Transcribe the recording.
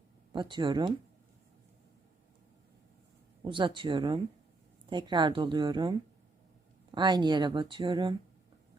Batıyorum. Uzatıyorum. Tekrar doluyorum. Aynı yere batıyorum.